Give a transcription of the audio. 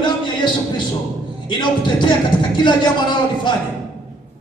Damu ya Yesu Kristo inayokutetea katika kila jambo analolifanya.